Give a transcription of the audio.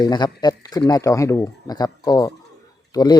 นะครับแอดขึ้นหน้าจอให้ดูนะครับ ก็ ตัวเลข